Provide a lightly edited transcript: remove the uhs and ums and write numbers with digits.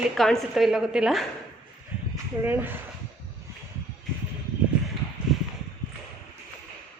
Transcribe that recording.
ಇಲ್ಲಿ ಕಾಣಿಸುತ್ತೋ ಇಲ್ಲ ಗೊತ್ತಿಲ್ಲ, ನೋಡೋಣ.